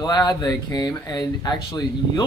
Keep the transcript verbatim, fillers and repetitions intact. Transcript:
Glad they came, and actually you'll